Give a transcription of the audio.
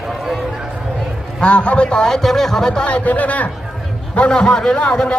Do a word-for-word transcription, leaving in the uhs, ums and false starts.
อ่าเข้าไปต่อให้เต็มเลยเข้าไปต่อให้เต็มเลยแม่ บนหอดเวลาจังเลย